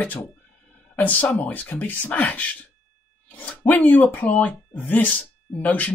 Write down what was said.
Brittle, and some ice can be smashed. When you apply this notion